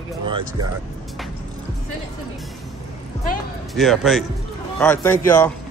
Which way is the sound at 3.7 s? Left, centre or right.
Centre.